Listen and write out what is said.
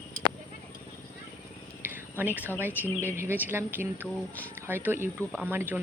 অনেক সবাই চিনবে ভেবেছিলাম, কিন্তু হয়তো ইউটিউব আমার জন্য।